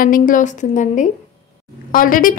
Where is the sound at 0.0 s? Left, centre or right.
Left.